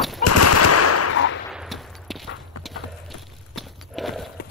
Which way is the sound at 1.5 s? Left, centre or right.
Centre.